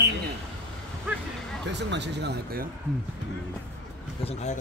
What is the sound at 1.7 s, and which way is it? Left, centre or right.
Speech, right.